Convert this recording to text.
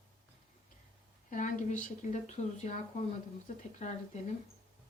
Herhangi bir şekilde tuz, yağ koymadığımızı tekrar edelim.